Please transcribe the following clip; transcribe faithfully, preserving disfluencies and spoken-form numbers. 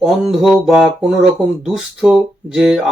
অন্ধ বা কোনো রকম দুস্থ যে।